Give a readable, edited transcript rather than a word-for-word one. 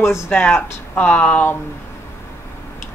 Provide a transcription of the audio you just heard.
Was that.